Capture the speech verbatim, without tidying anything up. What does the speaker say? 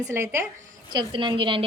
అయితే చెప్తున్నాను చూడండి.